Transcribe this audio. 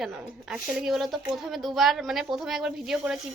আসলে কি বলতো, প্রথমে দুবার মানে প্রথমে একবার ভিডিও করেছি।